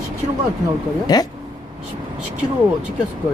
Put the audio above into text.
10kg가 그렇게 나올걸요? 예? 10kg 찍혔을걸요?